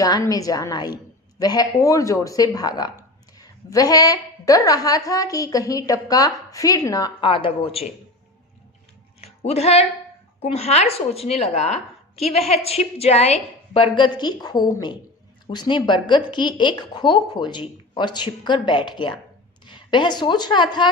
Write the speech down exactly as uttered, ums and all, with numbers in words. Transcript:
जान में जान आई। वह और जोर से भागा। वह डर रहा था कि कहीं टपका फिर ना आ दबोचे। उधर कुम्हार सोचने लगा कि वह छिप जाए बरगद की खोह में। उसने बरगद की एक खोह खोजी और छिपकर बैठ गया। वह सोच रहा था।